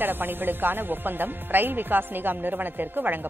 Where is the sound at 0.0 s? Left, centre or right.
Right.